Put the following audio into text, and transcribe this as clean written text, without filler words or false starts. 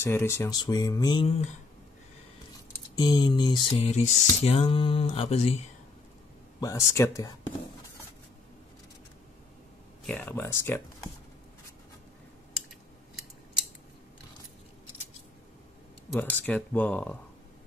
Series yang swimming. Ini series yang apa sih? Basket ya. Ya, basket. Basketball.